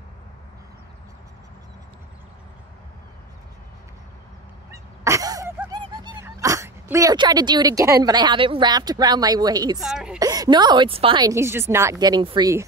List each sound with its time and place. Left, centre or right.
5.0 s sneeze: centre
9.8 s a woman's voice: centre
10.1 s a woman's voice: centre